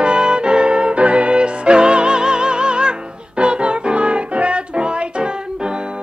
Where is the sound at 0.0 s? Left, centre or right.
Right.